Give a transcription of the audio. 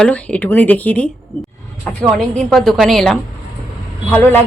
চলো এটুকুনি দেখিয়ে দিই। আজকে অনেক দিন পর দোকানে এলাম, ভালো।